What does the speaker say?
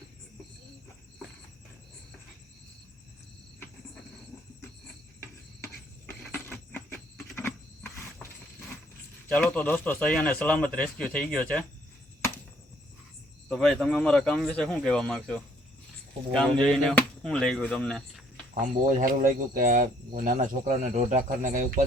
ચાલો તો દોસ્તો, સહી અને સલામત રેસ્ક્યુ થઈ ગયો છે. તો ભાઈ, તમે અમારા કામ વિશે શું કહેવા માંગશો? કામ જોઈને શું લાગ્યું તમને? આમ બહુ જ સારું લાગ્યું કે આ નાના છોકરાને ઢોર ઢાખરને કંઈ.